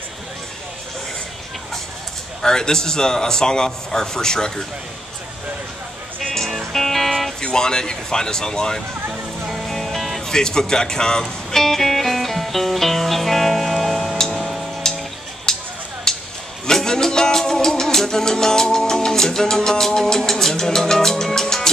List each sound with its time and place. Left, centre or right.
2.4 s a man's voice: centre
6.2 s music: centre
7.3 s a man's voice: centre
9.5 s music: centre
14.8 s music: centre
15.5 s a sound: centre
16.6 s music: centre